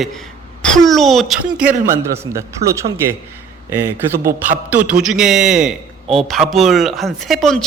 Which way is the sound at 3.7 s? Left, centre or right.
Centre.